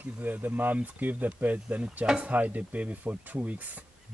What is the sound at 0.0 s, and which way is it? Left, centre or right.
Speech, right.